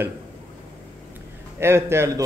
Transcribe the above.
Evet değerli dostlar.